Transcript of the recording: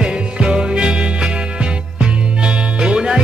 Soy una.